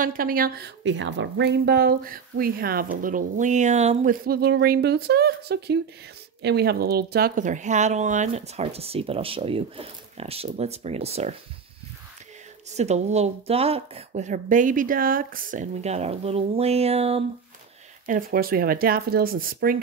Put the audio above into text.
Coming out. We have a rainbow. We have a little lamb with little rain boots. Ah, so cute. And we have the little duck with her hat on. It's hard to see, but I'll show you. Actually, let's bring it closer. See the little duck with her baby ducks, and we got our little lamb. And of course, we have a daffodils and spring.